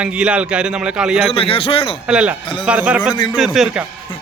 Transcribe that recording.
സംഘിയിലെ ആൾക്കാർ നമ്മളെ കളിയാക്കുന്നു. Mega show ആണോ? അല്ലല്ല, ഒരുപാട് നീണ്ടു പോണോ? തീർക്കാം.